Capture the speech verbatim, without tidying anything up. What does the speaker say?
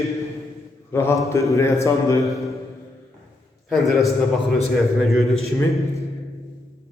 Rahatdır, ürək açandır. Pəncərəsində baxır öz həyətinə gördüyünüz kimi.